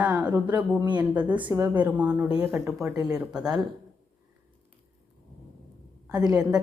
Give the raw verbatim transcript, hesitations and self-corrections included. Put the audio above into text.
ருத்ரபூமி என்பது சிவபெருமானுடைய கட்டுப்பாட்டில் இருப்பதால் அதில் எந்த